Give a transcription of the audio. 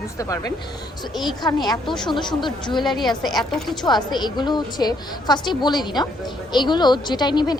বুঝতে পারবেন। সো এইখানে এত সুন্দর সুন্দর জুয়েলারি আছে, এত কিছু আছে। এগুলো হচ্ছে ফার্স্টেই বলে দিই না, এগুলো যেটাই নেবেন।